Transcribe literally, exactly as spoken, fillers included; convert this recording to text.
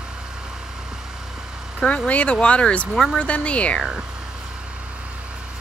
Currently, the water is warmer than the air.